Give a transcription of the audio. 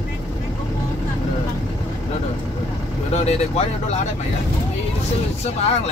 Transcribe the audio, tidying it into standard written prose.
Rồi, để quay đô la đây mày đấy. Đi spa.